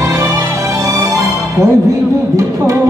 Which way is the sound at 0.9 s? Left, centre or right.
Right.